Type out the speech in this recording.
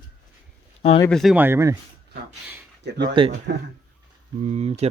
อ๋อนี่ไปซื้อใหม่ใช่ไหมนี่ ครับ 700 รถเตะ